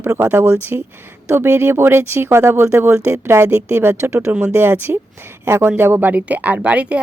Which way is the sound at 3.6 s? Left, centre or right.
Right.